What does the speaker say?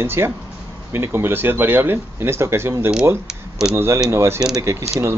Viene con velocidad variable. En esta ocasión DeWalt pues nos da la innovación de que aquí sí nos